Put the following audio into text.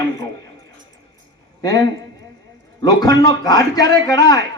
એમ કહું. હે, લોખંડનો ઘાટ ક્યારે ઘડાય?